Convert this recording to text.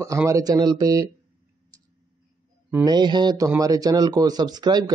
हमारे चैनल पे नए हैं तो हमारे चैनल को सब्सक्राइब।